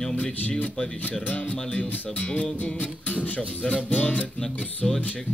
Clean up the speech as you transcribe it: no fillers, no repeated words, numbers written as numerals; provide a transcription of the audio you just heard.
Днем лечил, по вечерам молился Богу, чтоб заработать на кусочек.